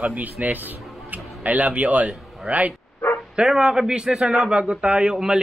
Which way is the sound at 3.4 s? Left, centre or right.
Centre.